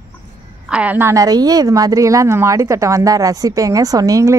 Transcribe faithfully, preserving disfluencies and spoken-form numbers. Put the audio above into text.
நான் நிறைய இது மாதிரியெல்லாம் அந்த மாடித்தோட்டம் வந்தால் ரசிப்பேங்க. ஸோ நீங்களும்.